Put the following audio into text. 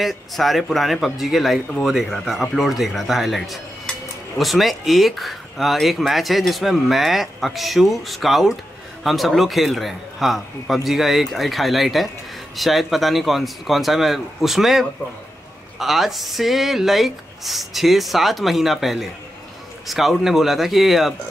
सारे पुराने पबजी के लाइव वो देख रहा था, अपलोड देख रहा था, हाइलाइट्स। उसमें एक मैच है जिसमें मैं, अक्षु, स्काउट, हम सब लोग खेल रहे हैं। हाँ, पबजी का एक हाईलाइट है शायद, पता नहीं कौन कौन सा। मैं उसमें आज से लाइक 6-7 महीना पहले स्काउट ने बोला था कि।